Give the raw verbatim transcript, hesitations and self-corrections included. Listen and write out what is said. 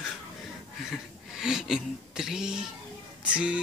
In three, two.